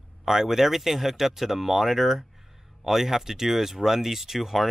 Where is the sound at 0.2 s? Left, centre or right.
Centre.